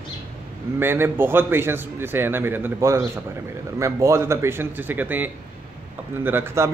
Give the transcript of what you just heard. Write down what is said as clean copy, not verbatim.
मैंने बहुत पेशेंस जिसे है ना मेरे अंदर बहुत ज़्यादा सब्र है मेरे अंदर, मैं बहुत ज़्यादा पेशेंस जिसे कहते हैं अपने अंदर रखता भी।